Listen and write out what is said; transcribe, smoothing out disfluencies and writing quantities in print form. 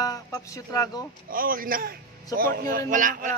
Pops Yutrago. Oh, wag na. Support nyo rin Wala, mga.